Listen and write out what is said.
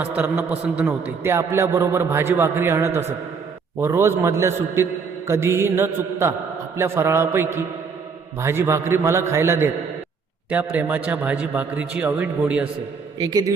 मास्तरांना पसंत नव्हते. ते आपल्याबरोबर भाजी भाकरी आणत असत व रोज मधल्या सुट्टीत कधीही न चुकता आपल्या फराळापैकी भाजी भाकरी मला खायला देत. त्या प्रेमाच्या भाजी भाकरीची अवीट गोडी असे. एके दिवशी.